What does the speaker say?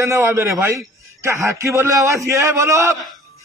ना मेरे भाई, क्या हक की बोले आवाज ये है? बोलो आप।